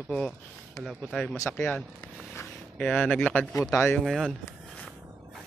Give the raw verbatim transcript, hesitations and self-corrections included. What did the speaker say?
Po, wala po tayong masakyan. Kaya naglakad po tayo ngayon.